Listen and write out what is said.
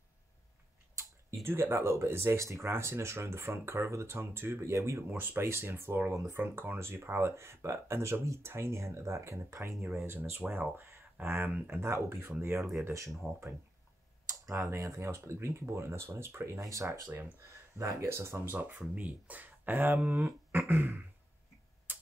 You do get that little bit of zesty grassiness around the front curve of the tongue too, but yeah, a wee bit more spicy and floral on the front corners of your palate, and there's a wee tiny hint of that kind of piney resin as well, and that will be from the early edition hopping rather than anything else. But the green component in this one is pretty nice actually, and that gets a thumbs up from me.